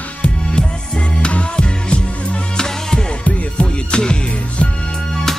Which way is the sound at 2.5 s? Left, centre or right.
Left.